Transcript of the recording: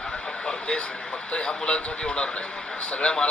ते फक्त ह्या मुलांसाठी होणार नाही, सगळ्या महाराष्ट्र.